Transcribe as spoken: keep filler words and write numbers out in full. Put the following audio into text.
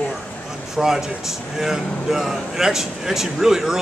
On projects, and uh, it actually, actually really early.